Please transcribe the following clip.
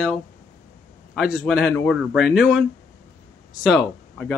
I just went ahead and ordered a brand new one. So I got